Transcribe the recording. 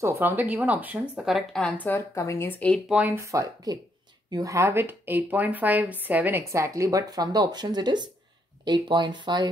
So from the given options, the correct answer coming is 8.5. Okay, you have it 8.57 exactly, but from the options it is 8.5.